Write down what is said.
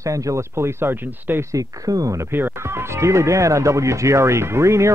Angeles Police Sergeant Stacy Kuhn appearing. Steely Dan on WGRE Green.